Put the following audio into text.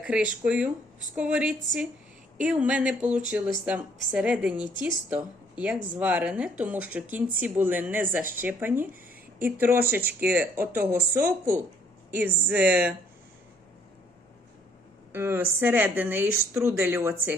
Кришкою в сковорідці. І у мене вийшло там всередині тісто, як зварене, тому що кінці були не защипані, і трошечки отого соку із середини, із штруделів оцих.